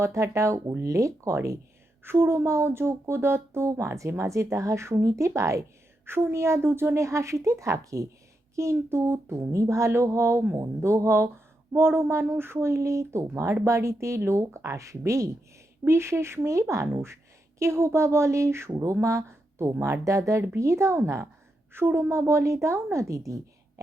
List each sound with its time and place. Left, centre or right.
0.0 s a woman's voice: right